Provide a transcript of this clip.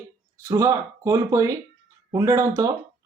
స్పృహ కోల్పోయి ఉండడంతో.